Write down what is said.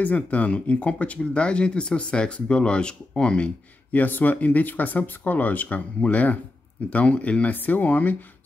Apresentando incompatibilidade entre seu sexo biológico, homem, e a sua identificação psicológica, mulher. Então, ele nasceu homem,